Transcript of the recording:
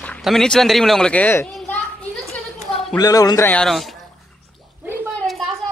தம்பி நீச்சலாம் தெரியுமில்ல உங்களுக்கு? உள்ள உள்ள விழுந்துறான் யாரும்.